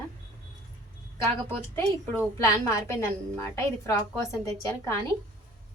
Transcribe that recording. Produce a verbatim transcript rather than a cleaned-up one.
కాకపోతే ఇప్పుడు ప్లాన్ మారిపోయింది అనమాట. ఇది ఫ్రాక్ కోసం తెచ్చాను, కానీ.